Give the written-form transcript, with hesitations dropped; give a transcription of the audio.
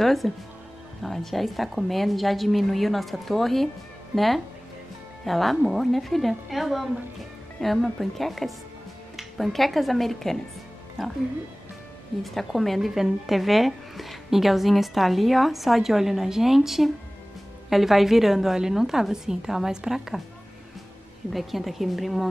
Gostoso? Ó, já está comendo, já diminuiu nossa torre, né? Ela amou, né, filha? Eu amo panqueca. Ama panquecas? Panquecas americanas. Ó. E está comendo e vendo TV. Miguelzinho está ali, ó, só de olho na gente. Ele vai virando, ó, ele não tava assim, tava mais pra cá. Rebequinha tá aqui.